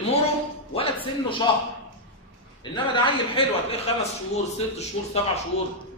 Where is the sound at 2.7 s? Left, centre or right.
Centre.